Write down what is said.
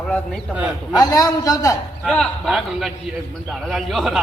આવડત નહીં તમારે તો. હા, લે હું જાઉં તાર. બા ગંગાજી, મને દાડા લાલજો.